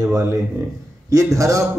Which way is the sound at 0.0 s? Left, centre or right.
Right.